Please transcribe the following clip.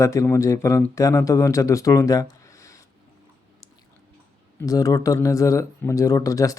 जातील म्हणजे, परंतु त्यानंतर 2-4 दिवस तळून द्या. जर रोटरने जर म्हणजे रोटर जास्त.